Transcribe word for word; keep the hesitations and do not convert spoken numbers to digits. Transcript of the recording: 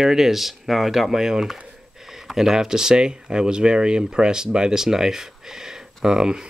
Here it is. Now I got my own. And I have to say, I was very impressed by this knife. Um,